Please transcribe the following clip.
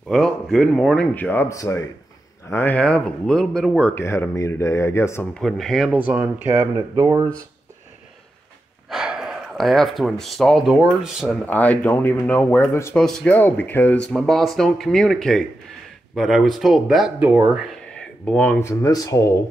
Well, good morning, job site. I have a little bit of work ahead of me today. I guess I'm putting handles on cabinet doors. I have to install doors, and I don't even know where they're supposed to go because my boss don't communicate. But I was told that door belongs in this hole.